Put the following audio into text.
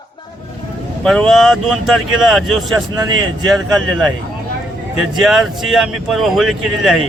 परवा 2 तारखेला जो शासनाने GR काढलेला आहे, त्या GRची आम्ही परवा होळी केलेली आहे.